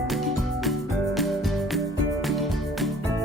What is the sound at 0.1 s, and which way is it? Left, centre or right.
Music, centre.